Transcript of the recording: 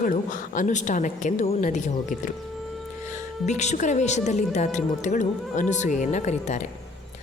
ಅನುಷ್ಠಾನಕ್ಕೆಂದು ನದಿಗೆ ಹೋಗಿದ್ರು. ಭಿಕ್ಷುಕರ ವೇಷದಲ್ಲಿದ್ದ ತ್ರಿಮೂರ್ತಿಗಳು ಅನಸೂಯೆಯನ್ನು ಕರೀತಾರೆ.